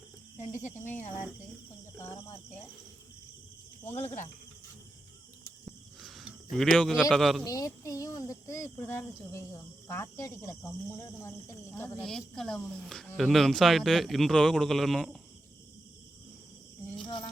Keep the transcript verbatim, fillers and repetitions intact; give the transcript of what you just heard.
ரெண்டு சட்னியுமே நல்லா இருக்கு. கொஞ்சம் காரமாக இருக்கு. உங்களுக்குடா? வீடியோவுக்கு கரெக்டாக தான் இருக்கும். நேற்றையும் வந்துட்டு இப்படி தான் இருந்துச்சு. உபயோகம் காற்றே அடிக்கல, கம்முன்னு இருந்த மாதிரி இருந்துச்சு. இன்னைக்கு அப்படிதான். வேர்க்கடலை. ரெண்டு நிமிஷம் ஆகிட்டு இன்ட்ரோவே கொடுக்கல இன்னும். இன்ட்ரோலாம்.